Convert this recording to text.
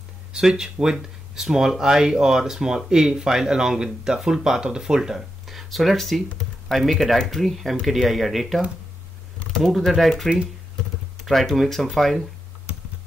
Switch with small I or small a file along with the full path of the folder. So let's see. I make a directory mkdir data, move to the directory, try to make some file.